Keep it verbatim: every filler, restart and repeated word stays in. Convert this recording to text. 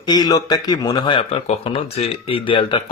এই লোকটা কি মনে হয় আপনার কখনো যে এই দেয়ালটা?